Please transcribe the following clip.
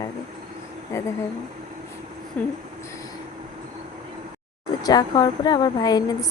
লাগে। দেখাইব। তো চা খাওয়ার পরে আবার ভাই এনে দিছে।